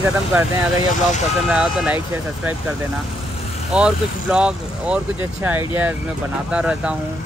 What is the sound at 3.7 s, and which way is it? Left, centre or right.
Speech, centre.